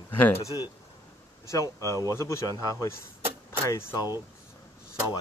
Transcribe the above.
可是像我是不喜欢它会太烧，烧完。